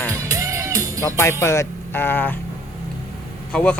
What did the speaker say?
ต่อไปเปิดpower.